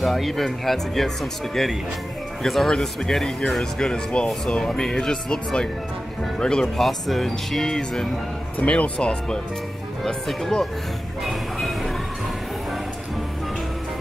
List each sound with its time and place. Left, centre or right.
0.0 s speech: centre
6.8 s speech: centre
8.5 s speech: left
10.0 s speech: centre
11.2 s music: centre